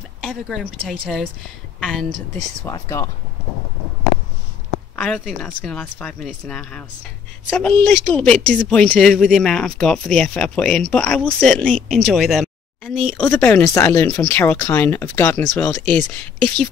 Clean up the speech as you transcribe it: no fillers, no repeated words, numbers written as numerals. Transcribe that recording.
I've ever grown potatoes, and this is what I've got. I don't think that's going to last 5 minutes in our house. So I'm a little bit disappointed with the amount I've got for the effort I put in, but I will certainly enjoy them. And the other bonus that I learned from Carol Klein of Gardener's World is if you've